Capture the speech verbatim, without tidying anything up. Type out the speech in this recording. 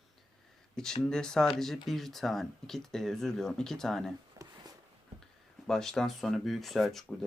İçinde sadece bir tane, iki, e, özür diliyorum, iki tane baştan sona Büyük Selçuklu.